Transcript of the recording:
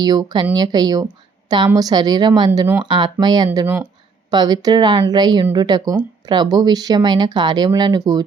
కన్యకయు తాము శరీరమందును ఆత్మయందును పవిత్రురాండ్రై యుండుటకు ప్రభు విషయమైన కార్యములను.